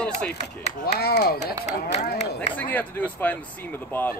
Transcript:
Little safety cage. Wow, that's good to know. Next thing you have to do is find the seam of the bottle.